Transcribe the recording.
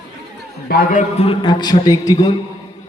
বারবারপুর এক শটে একটি গোল।